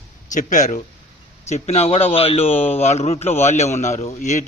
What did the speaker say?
చెప్పారు. చెప్పినా కూడా వాళ్ళు వాళ్ళ రూట్లో వాళ్ళే ఉన్నారు. ఏ.